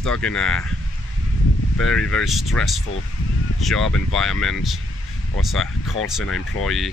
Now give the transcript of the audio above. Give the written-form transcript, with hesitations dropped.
Stuck in a very, very stressful job environment. I was a call center employee.